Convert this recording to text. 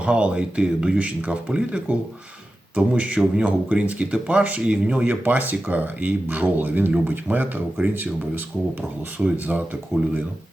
Йти до Ющенка в політику, тому що в нього український типаж і в нього є пасіка і бджоли. Він любить мед, а українці обов'язково проголосують за таку людину.